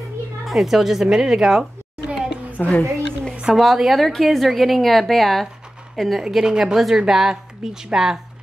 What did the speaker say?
Until just a minute ago. Okay. And while the other kids are getting a bath and getting a blizzard bath, beach bath,